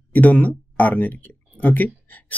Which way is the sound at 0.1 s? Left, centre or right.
Left.